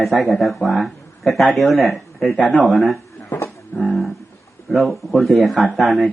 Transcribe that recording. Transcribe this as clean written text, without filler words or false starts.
ซ้ายกับตาขวาก็ตาเดียวแหละแต่ตานอกนะ แล้วคนจะขาดตาใน